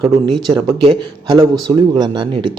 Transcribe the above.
ಕಡು ನೀಚರ ಬಗ್ಗೆ ಹಲವು ಸುಳಿವುಗಳನ್ನು ನೀಡಿದ್ದಾರೆ.